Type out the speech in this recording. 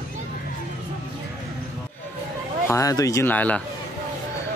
好像都已经来了。